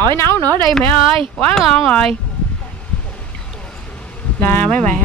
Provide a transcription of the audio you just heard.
Khỏi nấu nữa đi mẹ ơi, quá ngon rồi. Là mấy bạn.